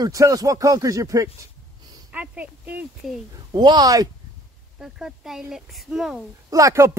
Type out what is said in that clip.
Tell us what conkers you picked. I picked these two. Why? Because they look small. Like a